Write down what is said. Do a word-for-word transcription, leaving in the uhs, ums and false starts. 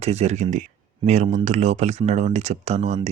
జరిగింది. మీరు ముందు లోపలికి నడవండి, చెప్తాను అంది.